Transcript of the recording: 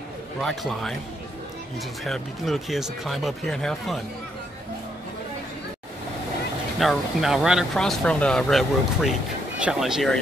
Rock climb. You just have your little kids to climb up here and have fun. Now right across from the Redwood Creek Challenge area.